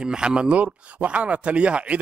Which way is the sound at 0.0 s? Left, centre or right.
Centre.